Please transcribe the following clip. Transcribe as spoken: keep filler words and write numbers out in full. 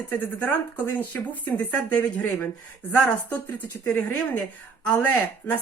Це дезодорант, коли він ще був сімдесят дев'ять гривень. Зараз сто тридцять чотири гривни, але на